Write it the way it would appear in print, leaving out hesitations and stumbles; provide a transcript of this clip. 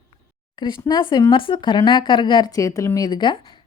Krishna swimmers Karunakar గారి చేతుల మీదుగా.